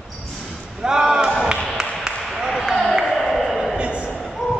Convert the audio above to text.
Bravo! Bravo Camillo!